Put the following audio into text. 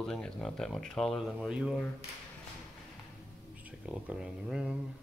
Building is not that much taller than where you are. Just take a look around the room.